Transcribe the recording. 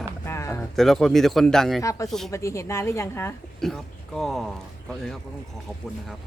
ค่ะ แต่ละคนมีแต่คนดังไง ค่ะประสบอุบัติเหตุนานหรือยังคะ ครับก็ก่อนอื่นครับก็ต้องขอขอบคุณนะครับ